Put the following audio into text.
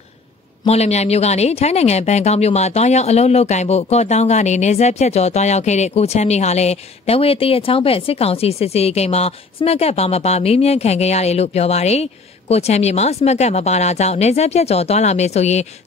မော်လမြိုင်မြို့ကနေထိုင်းနိုင်ငံဘန်ကောက်မြို့မှာတွားရောက်အလုပ်လုပ်ကိုင်ဖို့ကော့တောင်းကနေနယ်စပ်ဖြတ်ကျော်တွားရောက်ခဲ့တဲ့ကိုချမ်းမြေဟာလည်းတဝေတရချောင်းဘက်စစ်ကောင်စီစစ်ဆေးဂိတ်မှာစမတ်ကတ်ပါမပါမေးမြန်းခံခဲ့ရတယ်လို့ပြောပါတယ်။ကိုချမ်းမြေမှာစမတ်ကတ်မပါတာကြောင့်နယ်စပ်ဖြတ်ကျော်သွားလာမယ်ဆိုရင်